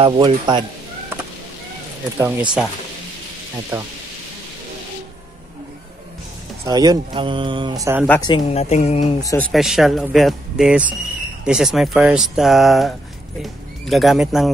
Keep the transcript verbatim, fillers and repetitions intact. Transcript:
Wall pad. Itong isa. Ito. So yun, ang sa unboxing, nothing so special about this. This is my first uh, gagamit ng.